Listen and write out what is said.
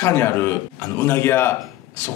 下にあるうなぎ屋、そ